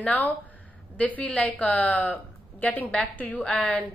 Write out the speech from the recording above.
Now they feel like getting back to you and